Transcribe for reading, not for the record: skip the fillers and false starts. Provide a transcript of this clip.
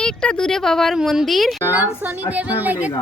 অনেকটা দূরে বাবার মন্দির। শনিদেবের লেগে।